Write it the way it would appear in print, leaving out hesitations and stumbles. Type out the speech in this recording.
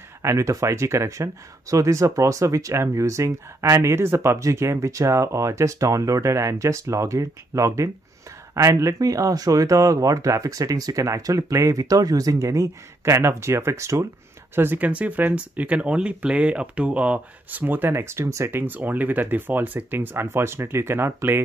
and with a 5G connection. So this is a processor which I am using, and here is the PUBG game which I just downloaded and just logged in. And let me show you the what graphic settings you can actually play without using any kind of GFXTool. So as you can see friends, you can only play up to smooth and extreme settings only with the default settings. Unfortunately, you cannot play.